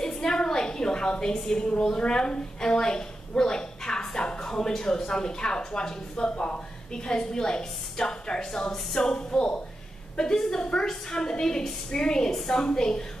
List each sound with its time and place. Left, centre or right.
0.0 s a sound: centre
4.5 s speech: centre; by 9.6 s left
10.1 s a woman's voice: centre